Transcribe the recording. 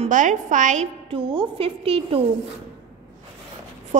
Number 5 to 52.